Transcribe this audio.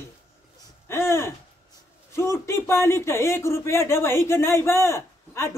हाँ, सूटी पानी तो 1 रुपया देवही के नहीं बा। आ।